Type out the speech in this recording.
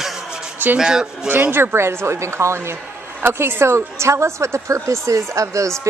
Gingerbread is what we've been calling you. Okay, so tell us what the purpose is of those